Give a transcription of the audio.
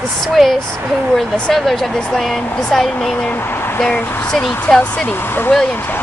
The Swiss, who were the settlers of this land, decided to name their city Tell City, for William Tell.